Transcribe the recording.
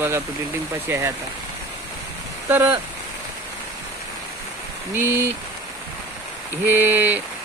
बघा, तो बिल्डिंग पाशी आहे आता. तर मी हे.